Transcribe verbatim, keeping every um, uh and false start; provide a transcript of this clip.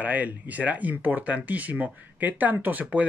Él y será importantísimo que tanto se puede.